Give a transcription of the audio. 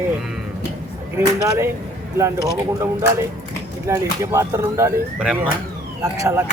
అగ్ని ఉండాలి, ఇట్లాంటి హోమగుండం ఉండాలి, ఇట్లాంటి యజ్ఞ పాత్రలు ఉండాలి. బ్రహ్మ. లక్ష లక్ష.